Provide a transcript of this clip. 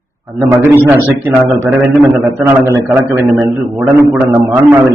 அந்த மகரிஷியின் சக்தி நாங்கள் பெற வேண்டும், எங்கள் ரத்த நாளங்களை கலக்க வேண்டும் என்று உடனுக்குடன் நம் ஆன்மாவில்.